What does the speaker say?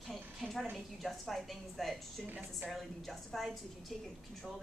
can try to make you justify things that shouldn't necessarily be justified. So if you take control of